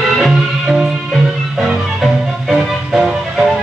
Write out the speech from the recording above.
(no speech)